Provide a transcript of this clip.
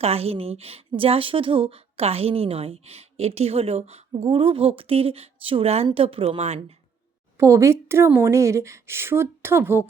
কাহিনী, যা শুধু কাহিনী নয়, এটি হলো গুরু ভক্তির চূড়ান্ত প্রমাণ। পবিত্র মনের শুদ্ধ।